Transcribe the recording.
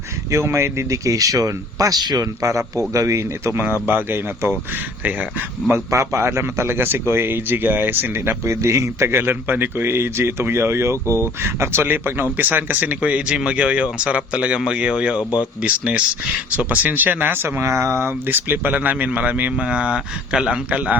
Yung may dedication, passion para po gawin itong mga bagay na to. Kaya magpapaalam na talaga si Kuya AG, guys. Hindi na pwedeng tagalan pa ni Kuya AG itong yaw-yaw ko. Actually, pag naumpisahan kasi ni Kuya AG magyaw-yaw, ang sarap talaga magyaw-yaw about business. So pasensya na sa mga display pala namin, maraming mga kalang-kalang.